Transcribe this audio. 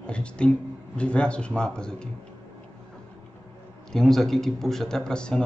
A gente tem diversos mapas aqui. Tem uns aqui que puxa até para a cena.